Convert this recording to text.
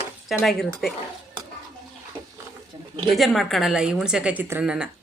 ಚೆನ್ನಾಗಿರುತ್ತೆ. ಬೇಜಾರು ಮಾಡ್ಕೊಳಲ್ಲ ಈ ಹುಣ್ಸೆಕಾಯಿ ಚಿತ್ರಾನ್ನನ.